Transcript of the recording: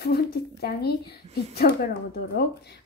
두 번째 장이 이쪽으로 오도록.